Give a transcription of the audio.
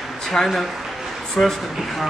China first become.